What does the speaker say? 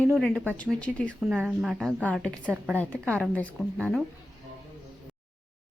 నేను 2 పచ్చిమిర్చి తీసుకున్నాను అనమాట. ఘాటుకి సరిపడా అయితే కారం వేసుకుంటున్నాను.